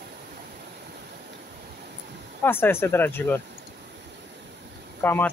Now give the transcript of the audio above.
Asta este, dragilor. Cam.